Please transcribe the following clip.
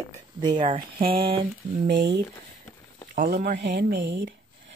They are handmade. All of them are handmade.